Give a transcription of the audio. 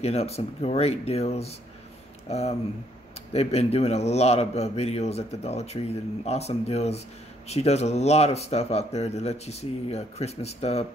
Up some great deals. They've been doing a lot of videos at the Dollar Tree and awesome deals. She does a lot of stuff out there to let you see Christmas stuff.